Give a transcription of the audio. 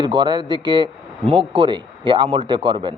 ঘরের দিকে মুখ করে এই আমলটি করবেন।